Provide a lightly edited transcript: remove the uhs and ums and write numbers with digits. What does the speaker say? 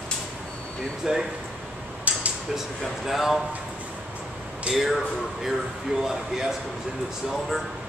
Intake, piston comes down, air or air and fuel out of gas comes into the cylinder.